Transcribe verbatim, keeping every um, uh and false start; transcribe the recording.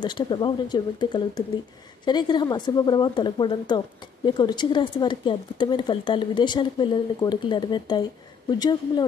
దుష్ట ప్రభావం నుంచి విముక్తి కలుగుతుంది. శనిగ్రహం అశుభ ప్రభావం తొలగిపోవడంతో ఈ యొక్క వృశ్చిక రాశి వారికి అద్భుతమైన ఫలితాలు, విదేశాలకు వెళ్ళాలని కోరికలు నెరవేరుతాయి. ఉద్యోగంలో.